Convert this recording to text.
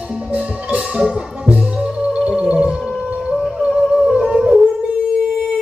รู้จักนะ ไม่มีอะไรจ้ะ วันนี้